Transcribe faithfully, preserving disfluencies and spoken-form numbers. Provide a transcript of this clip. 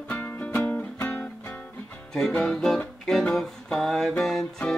Take a look in the five and ten.